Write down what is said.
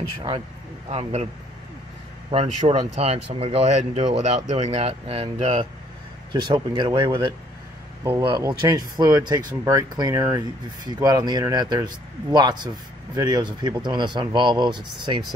I'm going to run short on time, so I'm going to go ahead and do it without doing that, and just hope we can get away with it. We'll change the fluid, take some brake cleaner. If you go out on the internet, there's lots of videos of people doing this on Volvos. It's the same.